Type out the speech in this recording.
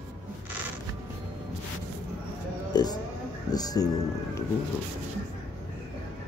This thing.